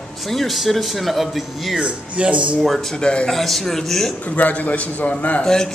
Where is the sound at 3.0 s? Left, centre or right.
Centre.